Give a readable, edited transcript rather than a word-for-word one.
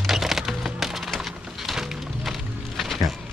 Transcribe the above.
ครับ